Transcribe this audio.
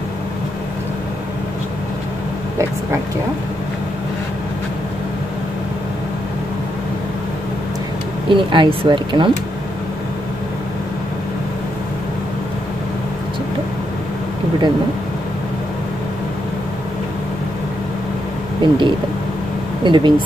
Legs കാണിക്കുക. ഇനി ice വരയ്ക്കണം. വെച്ചിട്ട് ഇവിടെ നിന്ന് ബെൻഡ് ചെയ്ത് ഇതിന്റെ വിങ്സ്.